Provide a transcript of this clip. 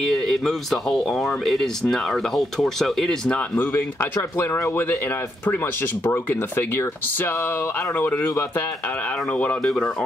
It moves the whole arm. It is not, or the whole torso. It is not moving. I tried playing around with it, and I've pretty much just broken the figure. So I don't know what to do about that. I don't know what I'll do, but her